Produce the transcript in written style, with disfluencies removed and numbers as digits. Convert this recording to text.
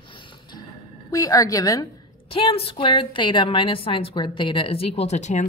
We are given tan squared theta minus sine squared theta is equal to tan